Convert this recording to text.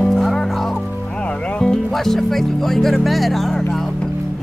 I don't know. I don't know. Wash your face before you go to bed. I don't know.